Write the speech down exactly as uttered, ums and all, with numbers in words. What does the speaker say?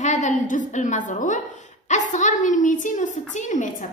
هذا الجزء المزروع أصغر من مئتين وستين متر.